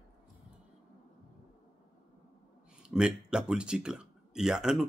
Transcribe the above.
Mais la politique, là, il y a un autre.